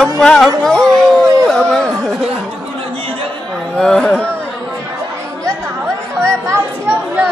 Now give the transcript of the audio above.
Ấm quá, ấm quá, ấm quá.